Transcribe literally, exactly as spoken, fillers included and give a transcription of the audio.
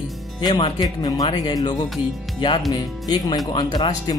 हे market में मारे गए लोगों की याद में एक मई को अंतर्राष्ट्रीय।